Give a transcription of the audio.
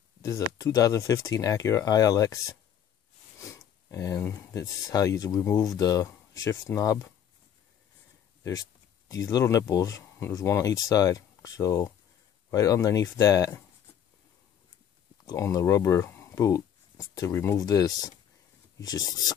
This is a 2015 Acura ILX, and this is how you remove the shift knob. There's these little nipples, there's one on each side, so right underneath that, on the rubber boot, to remove this, you just